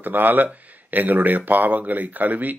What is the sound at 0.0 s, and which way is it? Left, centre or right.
Speech, right.